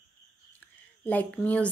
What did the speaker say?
Like music.